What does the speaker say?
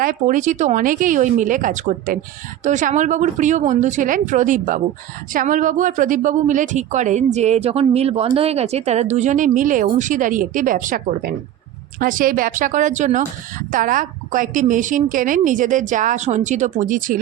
পরিচিত অনেকেই ওই মিলে কাজ করতেন। তো শ্যামলবাবুর প্রিয় বন্ধু ছিলেন প্রদীপবাবু। শ্যামলবাবু আর প্রদীপবাবু মিলে ঠিক করেন যে যখন মিল বন্ধ হয়ে গেছে তারা দুজনে মিলে অংশীদারি একটি ব্যবসা করবেন। আর সেই ব্যবসা করার জন্য তারা কয়েকটি মেশিন কেনেন, নিজেদের যা সঞ্চিত পুঁজি ছিল।